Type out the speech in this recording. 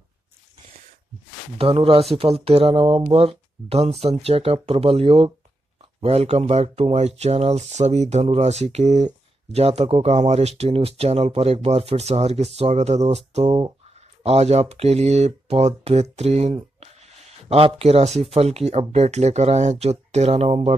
धनु राशिफल 13 नवंबर, धन संचय का प्रबल योग। Welcome back to my channel. सभी धनु राशि के जातकों का हमारे history news channel पर एक बार फिर से हार्दिक स्वागत है। दोस्तों, आज आपके लिए बहुत बेहतरीन आपके राशिफल की अपडेट लेकर आए हैं जो 13 नवंबर।